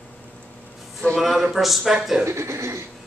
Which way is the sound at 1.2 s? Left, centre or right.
Centre.